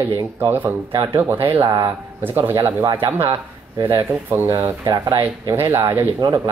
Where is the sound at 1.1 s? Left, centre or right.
Right.